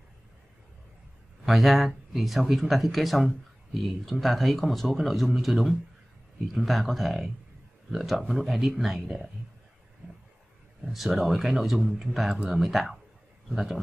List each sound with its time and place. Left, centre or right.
1.4 s speech: centre
10.9 s a man's voice: centre